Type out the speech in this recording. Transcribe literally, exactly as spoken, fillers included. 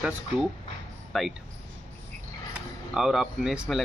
Screw tight. और आपने इसमें।